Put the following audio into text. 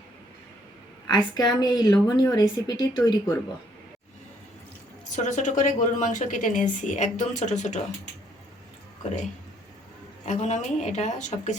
আজকে আমি এই লোভনীয় রেসিপিটি তৈরি করব। ছোট ছোট করে গরুর মাংস কেটে নিয়েছি, একদম ছোট ছোট করে। এখন আমি এটা সব কিছু।